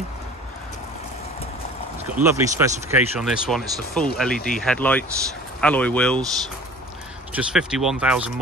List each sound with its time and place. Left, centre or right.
2.2 s speech: centre
7.3 s speech: centre